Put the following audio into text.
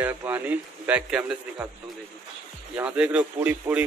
पानी बैक कैमरे से दिखाता हूँ, देखिए यहाँ देख रहे हो पूरी पूरी।